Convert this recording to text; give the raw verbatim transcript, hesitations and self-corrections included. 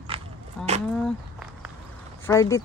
Ah. Friday.